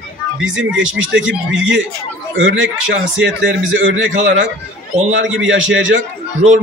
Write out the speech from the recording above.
Bizim geçmişteki bilgi örnek şahsiyetlerimizi örnek alarak onlar gibi yaşayacak rol.